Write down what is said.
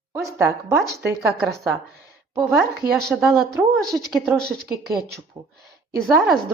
Ось так, бачите, яка краса. Поверх я ще дала трошечки-трошечки кетчупу. І зараз,